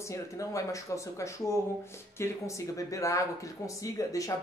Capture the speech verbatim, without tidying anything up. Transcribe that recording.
Que não vai machucar o seu cachorro, que ele consiga beber água, que ele consiga deixar